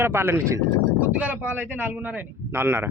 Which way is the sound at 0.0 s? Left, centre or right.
Right.